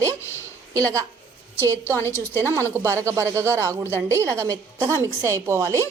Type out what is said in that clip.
ఇలాగా చేత్తో అని చూస్తేనే మనకు బరక బరకగా రాకూడదండి, ఇలాగ మెత్తగా మిక్స్ అయిపోవాలి.